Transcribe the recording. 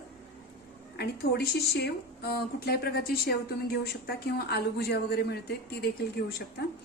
आणि थोडीशी शेव, कुठल्याही प्रकारची शेव तुम्ही घेऊ शकता किंवा आलू भुजिया वगैरे मिळते ती देखील घेऊ शकता.